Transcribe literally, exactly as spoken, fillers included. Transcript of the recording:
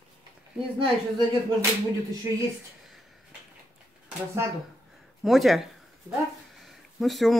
Не знаю, сейчас зайдет, может быть, будет еще есть рассаду. Мотя? Да? Ну все.